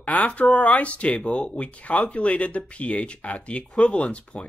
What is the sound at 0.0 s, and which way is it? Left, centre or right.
Speech, left.